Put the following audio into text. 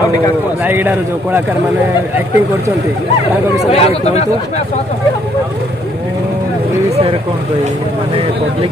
ରାୟଗଡ଼ାର ଯେଉଁ କଳାକାରମାନେ ଆକ୍ଟିଂ କରୁଛନ୍ତି, ତାଙ୍କ ବିଷୟରେ ଟିକେ କୁହନ୍ତୁ। ମୁଁ ମୁଭି ବିଷୟରେ କ'ଣ କହିବି, ମାନେ ପବ୍ଲିକ।